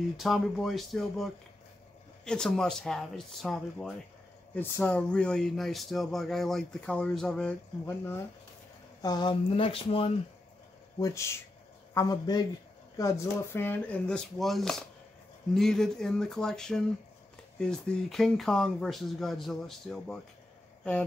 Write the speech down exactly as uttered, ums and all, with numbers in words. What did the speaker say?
Tommy Boy Steelbook. It's a must-have. It's Tommy Boy. It's a really nice steelbook. I like the colors of it and whatnot. Um, the next one, which I'm a big Godzilla fan, and this was needed in the collection, is the King Kong versus Godzilla Steelbook. And